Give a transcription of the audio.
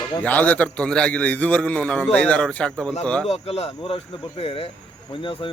ಯಾವುದೇ ಥರ ತೊಂದರೆ ಆಗಿಲ್ಲ ಇದುವರೆಗೂ. ನಾನು ಒಂದು 5-6 ವರ್ಷ ಆಗ್ತಾ ಬಂತು. ಮುಂದೆ ಹಾಕಲ್ಲ, 100 ವರ್ಷದಿಂದ ಬರ್ತಾ ಇದ್ದಾರೆ ಮಂಜುನಾಥ ಸ್ವಾಮಿ.